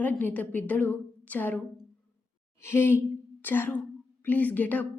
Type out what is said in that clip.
ಪ್ರಜ್ಞೆ ತಪ್ಪಿದ್ದಳು ಚಾರು. Hey Charu, please get up.